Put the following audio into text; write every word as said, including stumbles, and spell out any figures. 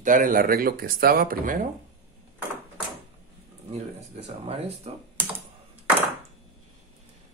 Quitar el arreglo que estaba primero y desarmar esto.